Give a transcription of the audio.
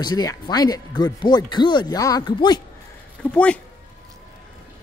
Where's it at? Find it. Good boy. Good. Yeah. Good boy. Good boy.